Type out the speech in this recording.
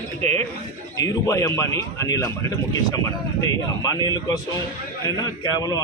అంటే ధీరుభాయ్ అంబానీ, అనిల్ అంబానీ అంటే ముఖేష్ అంబానీ అంటే అంబానీల కోసం అయినా కేవలం.